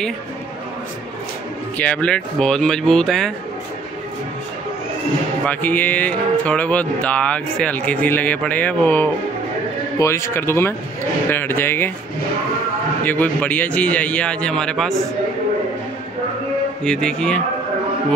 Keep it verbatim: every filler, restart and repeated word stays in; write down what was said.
कैबलेट बहुत मजबूत हैं। बाकी ये थोड़े बहुत दाग से हल्के सी लगे पड़े हैं, वो पॉलिश कर दूँगा मैं, फिर हट जाएंगे। ये कोई बढ़िया चीज़ आई है आज हमारे पास, ये देखिए।